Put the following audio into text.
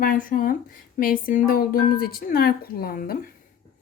Ben şu an mevsiminde olduğumuz için nar kullandım.